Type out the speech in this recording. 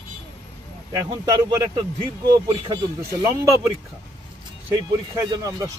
এখন তার উপর একটা দীর্ঘ পরীক্ষা চলতেছে, লম্বা পরীক্ষা। সেই পরীক্ষায় যেন আমরা